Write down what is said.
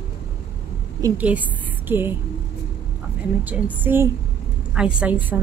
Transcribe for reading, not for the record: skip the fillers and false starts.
In case ke of emergency, aisa isa.